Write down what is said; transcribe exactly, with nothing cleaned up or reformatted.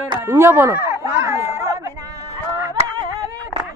Nyabono.